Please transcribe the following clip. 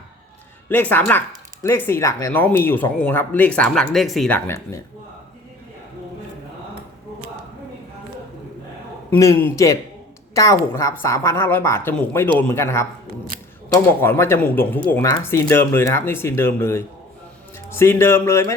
เลข3หลัก เลข4หลักเนี่ยน้องมีอยู่2องค์ครับ เลข3หลักเลข4หลักเนี่ย1796นะครับ3,500 บาทจมูกไม่โดนเหมือนกันนะครับ ต้องบอกก่อนว่าจมูกโด่งทุกองค์นะซีลเดิมเลยนะครับนี่ซีลเดิมเลย ซีลเดิมเลยไม่